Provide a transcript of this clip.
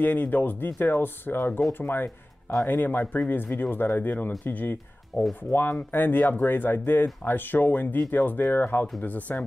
Any of those details, go to my any of my previous videos that I did on the TG01 and the upgrades I did. I show in details there how to disassemble.